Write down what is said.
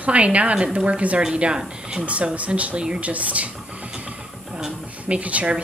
Applying on, the work is already done. And so essentially you're just making sure everything.